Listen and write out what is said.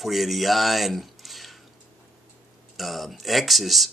480i and X is